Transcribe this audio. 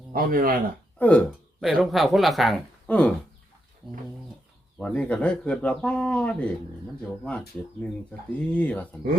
เอานี่หน่อยน่ะ เออ ได้รองเท้าคนละข้าง เออ วันนี้ก็เลยคิดว่าบ้าเด็กนี่มันจะมา71สติว่าซั่น